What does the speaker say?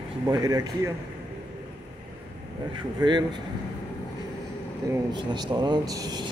O banheiro é aqui, ó. É, chuveiros. Tem uns restaurantes.